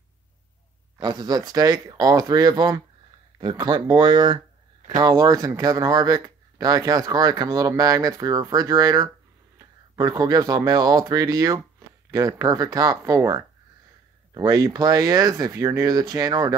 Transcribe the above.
That's what's at stake. All three of them. The Clint Bowyer, Kyle Larson, Kevin Harvick. Die-cast card. Come with little magnets for your refrigerator. Pretty cool gifts. I'll mail all three to you. Get a perfect top four. The way you play is, if you're new to the channel or